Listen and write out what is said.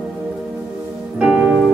(no speech)